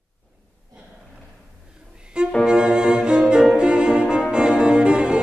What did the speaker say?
(no speech)